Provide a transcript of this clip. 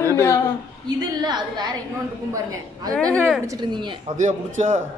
இது இல்ல, அது வேற இன்னொன்னு இருக்கும் பாருங்க. அதுதான் நீங்க புடிச்சிட்டு இருந்தீங்க. அதையா புடிச்சா?